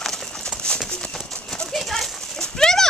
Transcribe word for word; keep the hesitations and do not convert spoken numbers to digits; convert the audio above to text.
Okay, guys, it's split up.